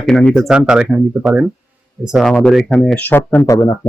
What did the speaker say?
কিনা নিতে চান তারা এখানে নিতে পারেন। এছাড়া আমাদের এখানে শর্ট প্যান্ট পাবেন আপনারা।